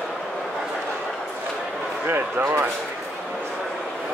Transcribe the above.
Пять, давай.